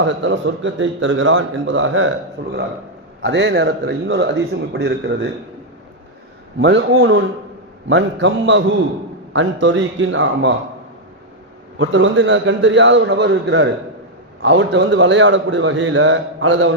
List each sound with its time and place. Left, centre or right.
0.0 s a man's voice: right
6.6 s a man's voice: right
7.9 s a man's voice: right
11.8 s a man's voice: right